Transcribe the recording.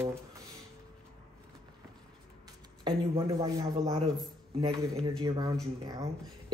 And you wonder why you have a lot of negative energy around you now.